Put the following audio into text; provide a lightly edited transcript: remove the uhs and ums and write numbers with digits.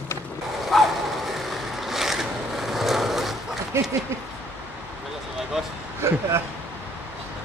Ellers har været godt.